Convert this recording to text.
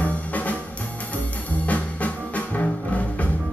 (no speech)